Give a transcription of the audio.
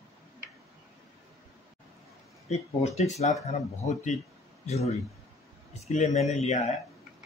एक पौष्टिक सलाद खाना बहुत ही ज़रूरी है। इसके लिए मैंने लिया है।